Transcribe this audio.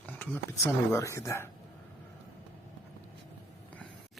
От вона під самий верх іде.